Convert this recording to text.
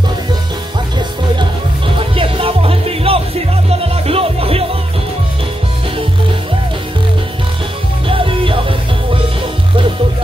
Aquí estoy, aquí estamos en Biloxi dándole la gloria a Jehová. Debía haber muerto, pero estoy.